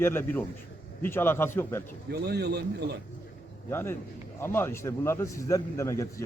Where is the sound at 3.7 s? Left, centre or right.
Centre.